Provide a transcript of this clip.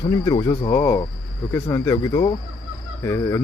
손님들이 오셔서 이렇게 쓰는데 여기도 예,